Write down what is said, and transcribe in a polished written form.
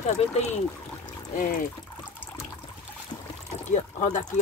Quer ver, tem... Aqui, roda aqui,